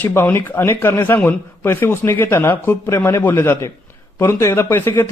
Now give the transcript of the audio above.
भावनिक अनेक कारणे सांगून पैसे उसने घेताना खूप प्रेमाने बोलले जाते, परंतु एकदा पैसे घेतले.